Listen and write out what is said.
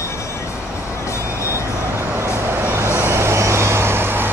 (no speech)